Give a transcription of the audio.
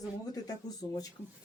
Замовити таку сумочку.